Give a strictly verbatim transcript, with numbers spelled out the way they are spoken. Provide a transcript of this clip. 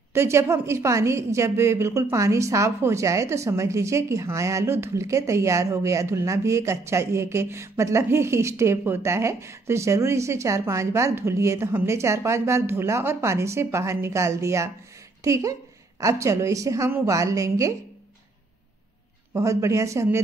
तो जब हम इस पानी जब बिल्कुल पानी साफ हो जाए तो समझ लीजिए कि हाँ आलू धुल के तैयार हो गया। धुलना भी एक अच्छा एक मतलब एक स्टेप होता है, तो ज़रूर इसे चार पांच बार धुलिए। तो हमने चार पांच बार धुला और पानी से बाहर निकाल दिया। ठीक है, अब चलो इसे हम उबाल लेंगे। बहुत बढ़िया से हमने।